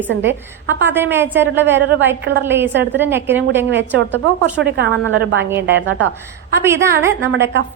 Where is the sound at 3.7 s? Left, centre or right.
Right.